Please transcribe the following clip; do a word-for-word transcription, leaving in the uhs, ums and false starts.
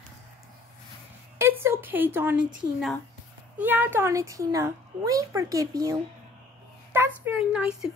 It's okay, Donatina. Yeah, Donatina, we forgive you. That's very nice of